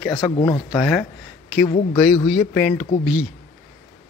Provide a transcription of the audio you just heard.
ऐसा गुण होता है कि वो गई हुई है पेंट को भी।